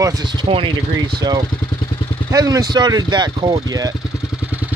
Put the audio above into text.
Plus it's 20 degrees, so hasn't been started that cold yet.